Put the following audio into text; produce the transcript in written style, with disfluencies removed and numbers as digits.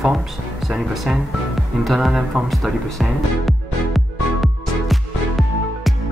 Forms 70%, internal landforms 30%.